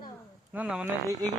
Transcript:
না না, মানে এগুলো।